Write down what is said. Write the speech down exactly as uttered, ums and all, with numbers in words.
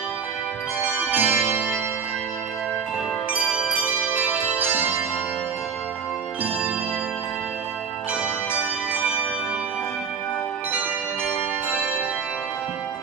(no speech)